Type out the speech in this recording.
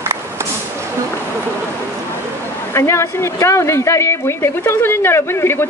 안녕하십니까. 오늘 이 자리에 모인 대구 청소년 여러분 그리고